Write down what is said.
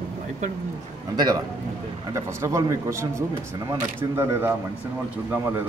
భయపడింది. అంతే కదా. అంటే first of all me questions, మీకు సినిమా నచ్చిందా లేదా, మంచి సినిమాలు చూద్దామా లేదా.